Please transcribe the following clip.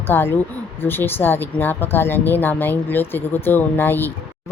ఋషి సార్ జ్ఞాపకాలన్నీ నా మైండ్లో తిరుగుతూ ఉన్నాయి.